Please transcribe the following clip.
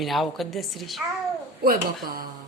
આવું કરી દે શ્રી. ઓય બાપા.